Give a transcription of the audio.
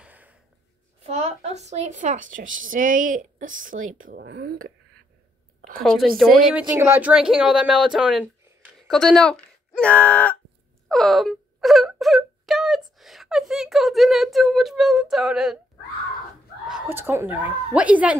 Fall asleep faster, stay asleep longer. Colton, don't even think about drinking all that melatonin. Colton, no. Nah. Guys, I think Colton had too much melatonin. What's Colton doing? What is that?